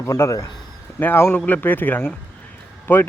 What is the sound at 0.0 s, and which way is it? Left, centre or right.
Speech, left.